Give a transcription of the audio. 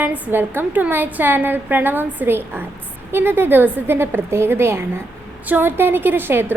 Friends, welcome to my channel Pranavam Sree Arts. ഇന്നത്തെ ദിവസത്തിന്റെ പ്രത്യേകതയാണ് ചോറ്റാനിക്കര ക്ഷേത്രം.